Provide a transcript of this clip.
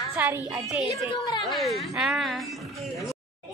Sorry, Ajay. Ajay.